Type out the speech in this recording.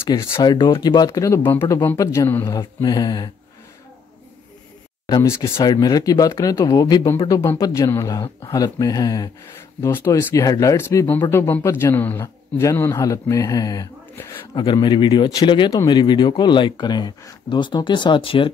इसके side door की बात करें तो bumper to bumper genuine हालत में है। अगर हम इसकी साइड मिरर की बात करें तो वो भी bumper to bumper genuine हालत में है। दोस्तों, इसकी हेडलाइट्स भी bumper to bumper genuine हालत में है। अगर मेरी वीडियो अच्छी लगे तो मेरी वीडियो को लाइक करें, दोस्तों के साथ शेयर।